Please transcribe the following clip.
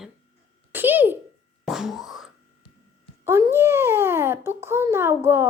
Ki! Kuch. O nie! Pokonał go!